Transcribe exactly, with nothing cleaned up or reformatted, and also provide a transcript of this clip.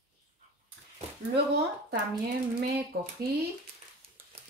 Luego también me cogí